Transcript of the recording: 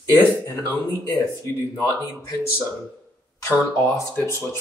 If and only if you do not need Pinchzone, turn off dip switch